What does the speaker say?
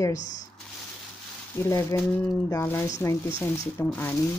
Years. $11.90 itong anim.